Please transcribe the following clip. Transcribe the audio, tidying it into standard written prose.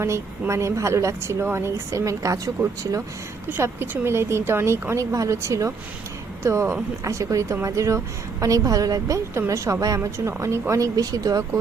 অনেক মানে ভালো লাগছিল, অনেক এক্সাইটমেন্ট কাজও করছিল। তো সব কিছু মিলে দিনটা অনেক অনেক ভালো ছিল। তো আশা করি তোমাদেরও অনেক ভালো লাগবে। তোমরা সবাই আমার জন্য অনেক অনেক বেশি দোয়া।